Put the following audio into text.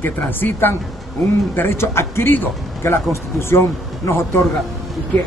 Que transitan un derecho adquirido que la Constitución nos otorga y que